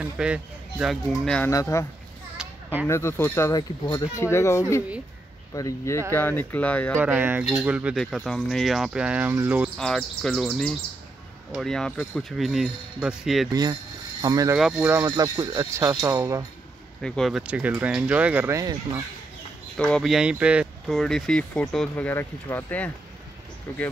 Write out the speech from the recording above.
पे जहाँ घूमने आना था। हमने तो सोचा था कि बहुत अच्छी जगह होगी, पर ये क्या निकला यार। पर आए हैं, गूगल पे देखा था हमने, यहाँ पे आए हैं हम लोग आर्ट कॉलोनी, और यहाँ पे कुछ भी नहीं, बस ये भी है। हमें लगा पूरा मतलब कुछ अच्छा सा होगा। देखो ये बच्चे खेल रहे हैं, एंजॉय कर रहे हैं इतना। तो अब यहीं पे थोड़ी सी फ़ोटोज़ वगैरह खिंचवाते हैं क्योंकि।